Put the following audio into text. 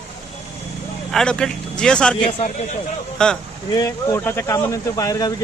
Advocate GSRK. SRK. हां. हे कोर्टाच्या कामानिमित्त बाहेरगावी.